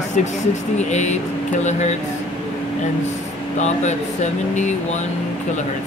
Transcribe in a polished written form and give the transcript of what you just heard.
668 kilohertz and stop at 71 kilohertz.